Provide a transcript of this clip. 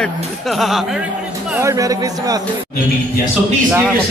Merry Christmas! Ay, Merry Christmas. The media. So please give yourself